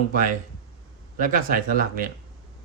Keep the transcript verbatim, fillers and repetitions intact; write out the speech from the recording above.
ลงไป แล้วก็ใส่สลักเนี่ย